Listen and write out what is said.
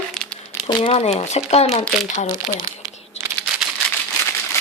동일하네요. 색깔만 좀 다르고요. 이렇게.